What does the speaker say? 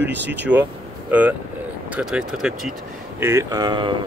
Ici, tu vois, très très très très petite. Et